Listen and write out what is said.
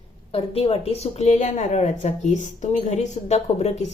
अर्धी वाटी सुकलेल्या नारळाचा किस. तुम्ही घरी सुद्धा खोबरं किस.